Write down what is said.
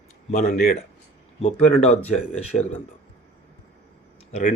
మన నీడ. 32వ అధ్యాయం యెషయా గ్రంథం.